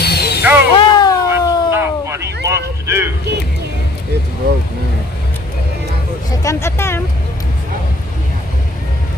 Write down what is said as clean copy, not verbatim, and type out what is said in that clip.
No, that's not what he wants to do. It's broke now. Second attempt.